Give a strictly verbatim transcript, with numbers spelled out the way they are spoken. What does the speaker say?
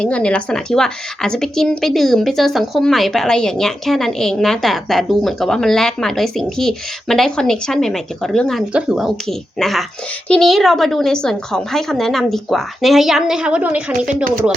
เงินในลักษณะที่ว่าอาจจะไปกินไปดื่มไปเจอสังคมใหม่ไปอะไรอย่างเงี้ยแค่นั้นเองนะแต่แต่ดูเหมือนกับว่ามันแลกมาด้วยสิ่งที่มันได้connection ใหม่ๆเกี่ยวกับเรื่องงานก็ถือว่าโอเคนะคะ ทีนี้เรามาดูในส่วนของไพ่คำแนะนำดีกว่านะคะย้ำนะคะว่าดวงในครั้งนี้เป็นดวงรวม